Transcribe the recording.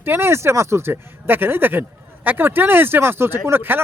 টেনে হিঁচড়ে মাছ তুলছে। দেখেন, এই দেখেন, একেবারে টেনে হিঁচড়ে মাছ তুলছে, কোনো খেলা।